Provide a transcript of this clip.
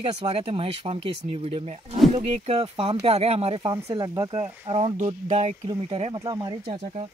का स्वागत है महेश फार्म के इस न्यू वीडियो में। हम लोग एक फार्म पे आ गए। हमारे फार्म से लगभग अराउंड 2-2.5 किलोमीटर है, मतलब हमारे चाचा का।